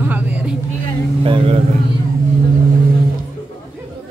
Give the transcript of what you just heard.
A ver. Espera, espera, espera.